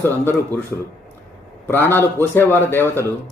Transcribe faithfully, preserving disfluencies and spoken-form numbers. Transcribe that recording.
అందరూ పురుషులు. ప్రాణాలు పోసేవారు దేవతలు.